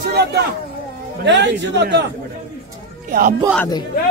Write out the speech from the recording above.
क्या बात है।